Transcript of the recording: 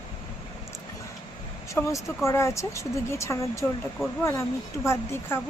সমস্ত করা আছে, শুধু গিয়ে ছানার ঝোলটা করবো আর আমি একটু ভাত দিয়ে খাবো।